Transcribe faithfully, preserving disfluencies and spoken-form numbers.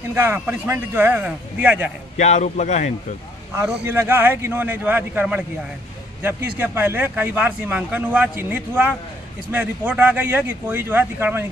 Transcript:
इनका पनिशमेंट जो है दिया जाए। क्या आरोप लगा है इन पर? आरोप ये लगा है कि इन्होंने जो है अतिक्रमण किया है, जबकि इसके पहले कई बार सीमांकन हुआ, चिन्हित हुआ, इसमें रिपोर्ट आ गई है कि कोई जो है अतिक्रमण।